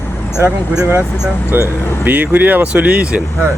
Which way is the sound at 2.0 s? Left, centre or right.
Right.